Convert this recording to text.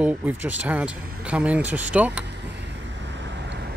We've just had come into stock.